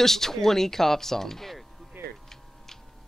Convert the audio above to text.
There's 20 cops on. Who cares? Who cares?